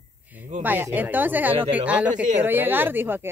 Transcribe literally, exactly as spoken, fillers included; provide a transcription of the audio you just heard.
Ningún Vaya, vicio. Entonces a lo que, a lo que quiero llegar, dijo aquel.